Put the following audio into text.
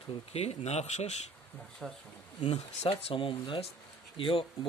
Туркӣ, нархшаш 900 сомон будааст. Ё.